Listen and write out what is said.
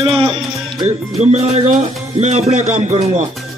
मेरा जुम्मे आएगा, मैं अपना काम करूंगा।